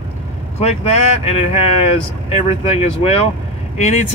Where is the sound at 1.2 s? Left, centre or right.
Left.